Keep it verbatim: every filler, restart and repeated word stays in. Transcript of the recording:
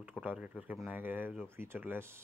को टारगेट करके बनाया गया है, जो फीचरलेस।